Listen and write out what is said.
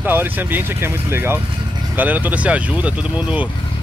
Da hora, esse ambiente aqui é muito legal. A galera toda se ajuda, todo mundo.